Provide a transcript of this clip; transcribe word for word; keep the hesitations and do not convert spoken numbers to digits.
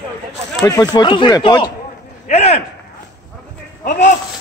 Pojď, pojď, pojď, to půjde, pojď. Jedem! Hop, hop!